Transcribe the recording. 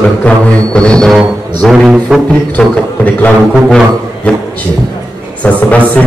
Kamwe kwa neno zuri fupi kutoka kwenye klabu kubwa ya nchi. Sasa basi.